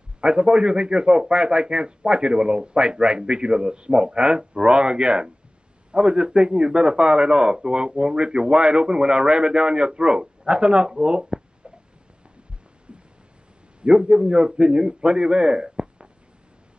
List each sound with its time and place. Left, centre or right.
0.2 s a man's voice: right
13.7 s a man's voice: right